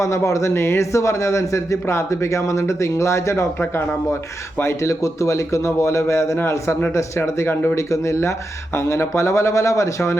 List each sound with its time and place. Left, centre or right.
0.0 s speech: left
4.6 s speech: left
7.8 s speech: left